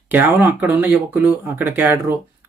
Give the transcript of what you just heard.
కేవలం అక్కడ ఉన్న యువకులు, అక్కడ క్యాడరు.